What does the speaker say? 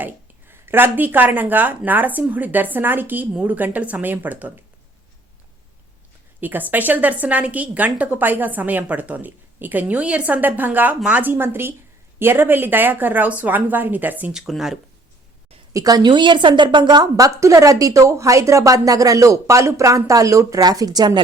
రద్దీ కారణంగా నారసింహుడి దర్శనానికి 3 గంటలు సమయం పడుతోంది. ఇక స్పెషల్ దర్శనానికి గంటకు పైగా సమయం పడుతోంది. ఇక న్యూ ఇయర్ సందర్భంగా మాజీ మంత్రి ఎర్రబెల్లి దయాకర్ రావు స్వామివారిని దర్శించుకున్నారు. ఇక న్యూ ఇయర్ సందర్భంగా భక్తుల రద్దీతో హైదరాబాద్ నగరంలో పలు ప్రాంతాల్లో ట్రాఫిక్ జామ్.